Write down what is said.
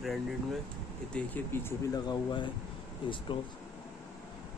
Branded में। ये देखिए पीछे भी लगा हुआ है स्टॉक।